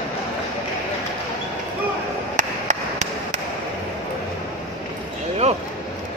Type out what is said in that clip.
Ayo.